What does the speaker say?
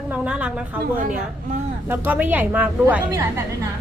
น้องน่ารักนะคะเวอร์เนี้ย มาก แล้วก็ไม่ใหญ่มากด้วย ก็มีหลายแบบด้วยนะ